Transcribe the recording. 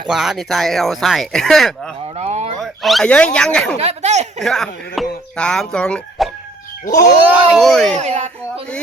ขวานี่ซ้ายเอาซ้าย ไอ้เย้ยยัง สาม สอง หนึ่ง โอ้ย